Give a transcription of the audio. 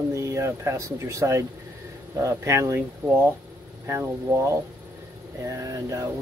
The passenger side paneled wall, and